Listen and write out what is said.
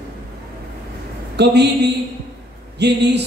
कभी भी ये नहीं।